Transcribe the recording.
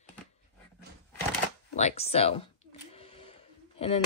Like so. And then